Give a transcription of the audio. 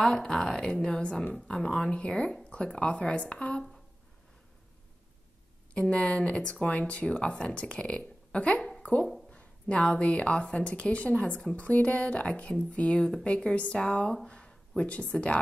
It knows I'm on here. Click Authorize App. And then it's going to authenticate. Okay, cool. Now the authentication has completed. I can view the BakersDAO, which is the DAO